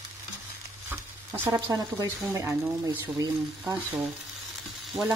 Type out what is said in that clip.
Masarap sana to guys kung may ano, may shrimp. Kaso, wala.